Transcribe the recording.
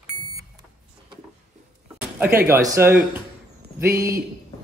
Okay guys, so the